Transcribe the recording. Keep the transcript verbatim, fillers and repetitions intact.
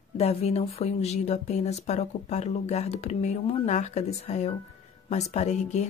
Davi não foi ungido apenas para ocupar o lugar do primeiro monarca de Israel, mas para erguer